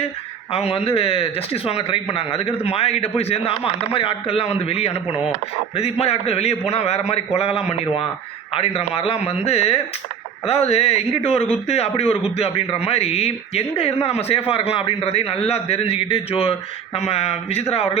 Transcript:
அவங்க வந்து ஜஸ்டிஸ் வாங்க ட்ரை பண்ணாங்க. அதுக்கடுத்து மாயா கிட்ட போய் சேர்ந்து, ஆமாம் அந்த மாதிரி ஆட்கள்லாம் வந்து வெளியே அனுப்பணும், பிரதீப் மாதிரி ஆட்கள் வெளியே போனால் வேறு மாதிரி கொலகெல்லாம் பண்ணிடுவான் அப்படின்ற மாதிரிலாம் வந்து, அதாவது இங்கிட்டு ஒரு குத்து அப்படி ஒரு குத்து அப்படின்ற மாதிரி எங்கே இருந்தால் நம்ம சேஃபாக இருக்கலாம் அப்படின்றதை நல்லா தெரிஞ்சுக்கிட்டு நம்ம விசித்ரா அவர்கள்.